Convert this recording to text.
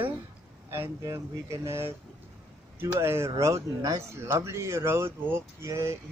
And we're gonna do a road, nice, lovely road walk here.